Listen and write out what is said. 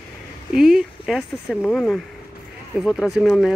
E esta semana eu vou trazer meu neto.